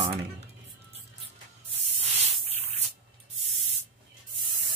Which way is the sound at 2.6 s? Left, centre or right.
Right.